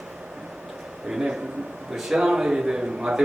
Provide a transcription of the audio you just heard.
പിന്നെ ദൃശ്യ ഇത് മാധ്യമ.